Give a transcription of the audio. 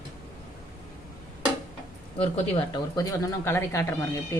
ஒரு கொதி வரட்டும். ஒரு கொதி வந்தோம்னா கலரி காட்டுற பாருங்க எப்படி.